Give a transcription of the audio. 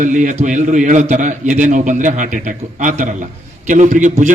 ಅಥವಾ ಎಲ್ಲರೂ ಹೇಳೋ ಥರ ಎದೆ ನೋವು ಬಂದರೆ ಹಾರ್ಟ್ ಅಟ್ಯಾಕ್ ಆ ಥರ ಅಲ್ಲ. ಕೆಲವೊಬ್ಬರಿಗೆ ಭುಜ.